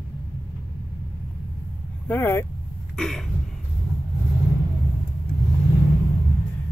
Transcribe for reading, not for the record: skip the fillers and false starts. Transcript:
All right.